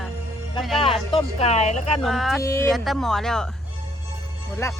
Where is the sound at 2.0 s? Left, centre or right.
Centre.